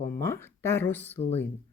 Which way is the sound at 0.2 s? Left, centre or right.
Centre.